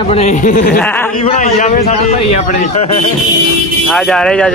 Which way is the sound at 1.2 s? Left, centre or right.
Left.